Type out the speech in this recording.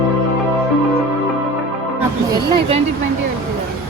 ಎಲ್ಲ 20 20 ಹೇಳ್ತಿದ್ದಾರೆ.